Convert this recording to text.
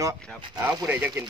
เนาะ ครับ เอา ผู้ใดอยากเห็น